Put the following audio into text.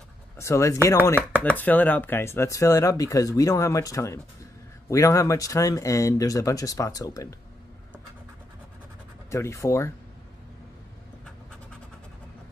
So let's get on it. Let's fill it up, guys. Let's fill it up because we don't have much time. We don't have much time, and there's a bunch of spots open. 34.